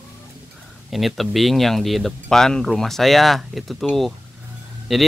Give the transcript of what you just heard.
Ini tebing yang di depan rumah saya itu tuh. Jadi